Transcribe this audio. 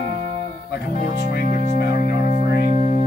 Like a port swing, but it's mounted on a frame.